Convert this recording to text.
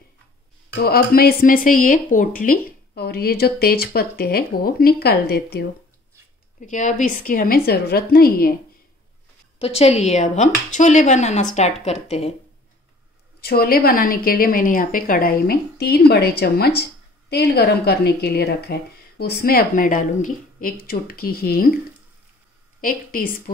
तो अब मैं इसमें से ये पोटली और ये जो तेज पत्ते हैं वो निकाल देती हूँ, क्योंकि अब इसकी हमें ज़रूरत नहीं है। तो चलिए अब हम छोले बनाना स्टार्ट करते हैं। छोले बनाने के लिए मैंने यहाँ पे कढ़ाई में 3 बड़े चम्मच तेल गरम करने के लिए रखा है। उसमें अब मैं डालूंगी एक चुटकी हींग, 1 टीस्पून।